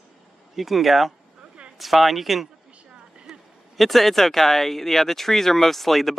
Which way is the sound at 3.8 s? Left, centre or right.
Centre.